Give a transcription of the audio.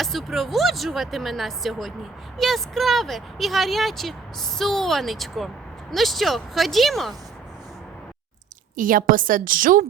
Супроводжуватиме нас сьогодні яскраве і гаряче сонечко. Ну що, ходімо? Я посаджу.